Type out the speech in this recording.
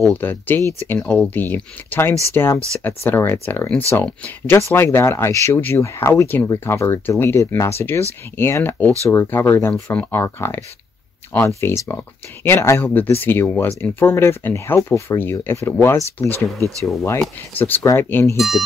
All the dates and all the timestamps, etc., etc. And so just like that, I showed you how we can recover deleted messages and also recover them from archive on Facebook. And I hope that this video was informative and helpful for you. If it was, please don't forget to like, subscribe, and hit the